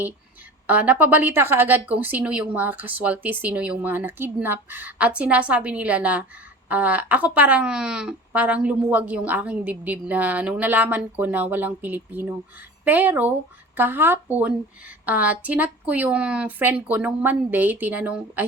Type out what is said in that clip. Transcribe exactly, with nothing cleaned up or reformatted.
Uh, napabalita kaagad kung sino yung mga casualties, sino yung mga nakidnap, at sinasabi nila na uh, ako parang parang lumuwag yung aking dibdib na nung nalaman ko na walang Pilipino. Pero kahapon, uh, chinat ko yung friend ko nung Monday, tinanong, ay.